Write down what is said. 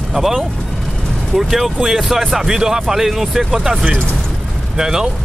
Tá bom? Porque eu conheço só essa vida, eu já falei não sei quantas vezes, né não?